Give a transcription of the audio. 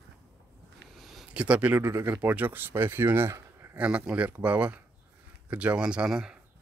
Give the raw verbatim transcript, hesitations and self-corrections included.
Kita pilih duduk di pojok supaya view-nya enak melihat ke bawah, kejauhan sana.